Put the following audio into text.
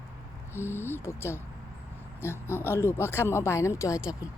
พวกเจ้า เอาลูบเอาคลำเอาบายนำจอยจ้ะพุ่น